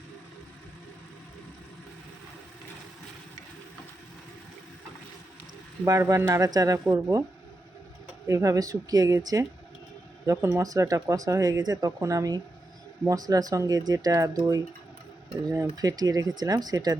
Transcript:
বারবার নাড়াচাড়া করব। এভাবে শুকিয়ে গেছে। যখন মশলাটা কষা হয়ে গেছে তখন আমি মশলার সঙ্গে যেটা দই ফেটিয়ে রেখেছিলাম সেটা।